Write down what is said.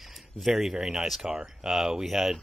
Very, very nice car. We had